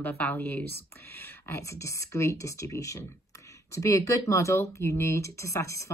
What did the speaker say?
Values. It's a discrete distribution. To be a good model, you need to satisfy